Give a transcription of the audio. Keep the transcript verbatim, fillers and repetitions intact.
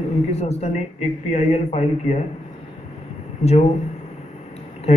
उनकी संस्था ने एक P I L file किया है जो।